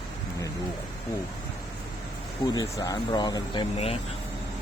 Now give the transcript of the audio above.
นี่ดู ผู้โดยสารรอกันเต็มเลยนะ